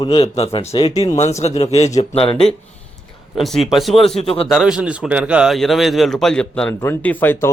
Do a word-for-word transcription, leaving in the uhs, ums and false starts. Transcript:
పుంజు చెప్తున్నారు friends. Eighteen మంత్స్గా దీని యొక్క ఏజ్ చెప్తున్నారండి ఫ్రెండ్స్. ఈ పసిమూల సీత యొక్క ధర విషయం తీసుకుంటే కనుక ఇరవై ఐదు వేల రూపాయలు చెప్తున్నారండి, twenty five thousand.